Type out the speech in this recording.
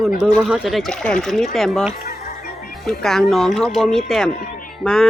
ลุ้นเบิ่งว่าเฮาจะได้จักแต้มจะมีแต้มบ่ อยู่กลางหนองเฮาบ่มีแต้มมา